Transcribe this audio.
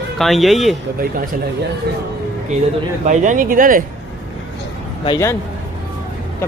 कहाँ गया ये? तो भाई कहाँ चला गया? इधर तो नहीं। भाईजान ये किधर है भाईजान?